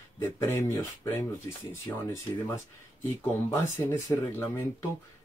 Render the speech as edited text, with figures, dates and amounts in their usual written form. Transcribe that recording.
De premios, distinciones y demás. Y con base en ese reglamento,